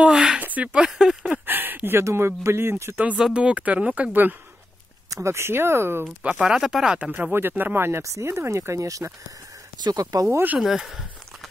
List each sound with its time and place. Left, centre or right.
0.0 s a sound: centre
0.4 s speech: right; by 1.3 s centre
1.4 s speech: right
2.0 s speech: right
3.2 s speech: centre; by 4.4 s right
5.1 s speech: right
6.4 s speech: centre
6.9 s speech: right
7.3 s speech: right
8.0 s speech: right
9.8 s speech: right
10.6 s speech: centre